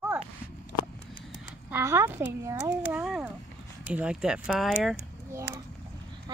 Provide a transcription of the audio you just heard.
Look. I have been around. You like that fire? Yeah.